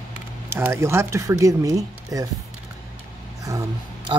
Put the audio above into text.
You'll have to forgive me if